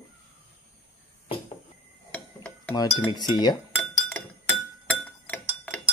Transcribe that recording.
നന്നായിട്ട് മിക്സ് ചെയ്യുക.